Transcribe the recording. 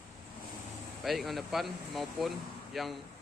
Baik yang depan maupun yang